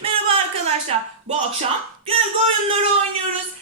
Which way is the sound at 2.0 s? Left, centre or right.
Centre.